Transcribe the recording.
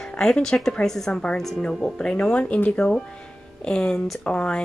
I haven't checked the prices on Barnes & Noble, but I know on Indigo and on